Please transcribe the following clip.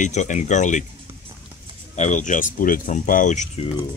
Potato and garlic. I will just put it from pouch to